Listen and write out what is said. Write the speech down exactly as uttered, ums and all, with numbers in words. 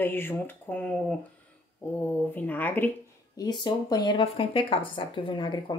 Aí junto com o, o vinagre. E seu banheiro vai ficar impecável. Você sabe que o vinagre, como